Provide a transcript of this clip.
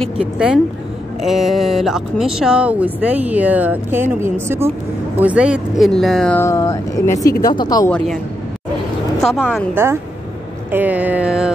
الكتان لأقمشة، وازاي كانوا بينسجوا، وازاي النسيج ده تطور يعني. طبعا ده.